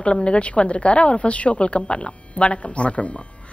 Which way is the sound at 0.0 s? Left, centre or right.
Left.